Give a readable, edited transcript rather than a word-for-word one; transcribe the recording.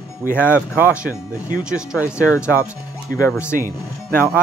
We have Caution, the hugest Triceratops you've ever seen. Now,